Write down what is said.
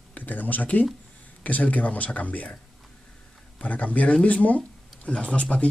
que tenemos aquí, que es el que vamos a cambiar. Para cambiar el mismo, las dos patillas.